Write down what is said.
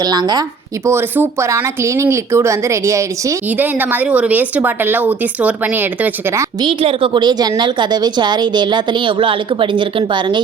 இப்போ ஒரு சூப்பரான கிளீனிங் லிக்விட் வந்து ரெடி ஆயிடுச்சு. இதை இந்த மாதிரி ஒரு வேஸ்ட் பாட்டிலில் ஊற்றி ஸ்டோர் பண்ணி எடுத்து வச்சுக்கிறேன். வீட்டில் இருக்கக்கூடிய ஜன்னல், கதவு, சேர் இது எல்லாத்துலேயும் எவ்வளோ அழுக்கு படிஞ்சிருக்குன்னு பாருங்க.